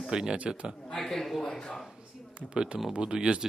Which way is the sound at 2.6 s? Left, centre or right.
Right.